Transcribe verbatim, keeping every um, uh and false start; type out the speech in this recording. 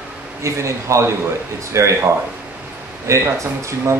Even in Hollywood, it's very hard. It, Praca nad filmami.